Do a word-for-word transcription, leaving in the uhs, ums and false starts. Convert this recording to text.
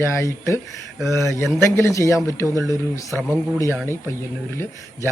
ആയിട്ട് ഏഹ്, എന്തെങ്കിലും ചെയ്യാൻ പറ്റുമോ എന്നുള്ളൊരു ശ്രമം കൂടിയാണ് ഈ പയ്യന്നൂരിൽ.